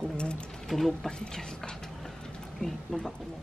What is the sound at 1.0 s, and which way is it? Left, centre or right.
Speech, centre.